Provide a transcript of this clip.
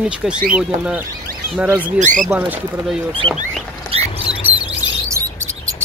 Семечка сегодня на развес по баночке продается.